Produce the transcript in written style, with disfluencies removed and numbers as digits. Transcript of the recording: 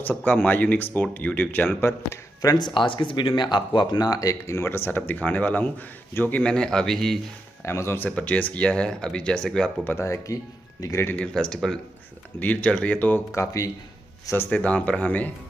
सबका my unique sport YouTube channel पर। Friends, आज की इस वीडियो में आपको अपना एक इन्वर्टर सेटअप दिखाने वाला हूं जो कि मैंने अभी ही अमेज़ोन से परचेज़ किया है। अभी जैसे कि आपको पता है कि the great Indian festival deal चल रही है, तो काफ़ी सस्ते दाम पर हमें।